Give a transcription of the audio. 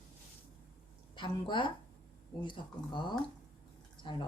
밤과 우유 섞은 거 잘.